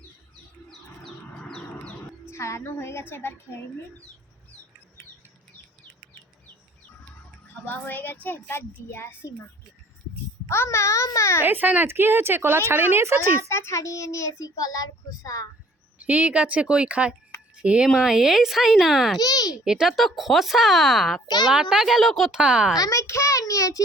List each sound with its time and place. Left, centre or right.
0.7 s bird: centre
2.3 s a woman's voice: left
7.4 s music: left
7.9 s a woman's voice: left
10.5 s a child's voice: left
11.4 s a woman's voice: right
13.5 s a child's voice: left
16.0 s a woman's voice: right; by 19.2 s centre
19.2 s a child's voice: left
19.6 s speech: centre
21.2 s a child's voice: left
21.5 s speech: centre
22.3 s speech: centre
22.7 s a child's voice: left